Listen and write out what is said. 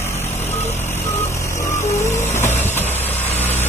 (no speech)